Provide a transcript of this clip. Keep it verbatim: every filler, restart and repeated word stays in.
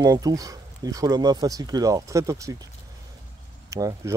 Mentouffe, Hypholoma fasciculare, très toxique. Ouais.